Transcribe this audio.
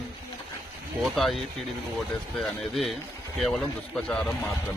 పోతాయి టీడీపీకి ఓటేస్తే అనేది కేవలం దుష్ప్రచారం మాత్రమే.